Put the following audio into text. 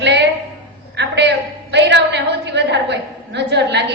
એટલે આપણે બૈરાવને સૌથી વધારે હોય નજર લાગી.